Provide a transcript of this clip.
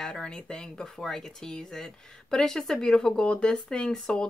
Or anything before I get to use it. But it's just a beautiful gold. This thing sold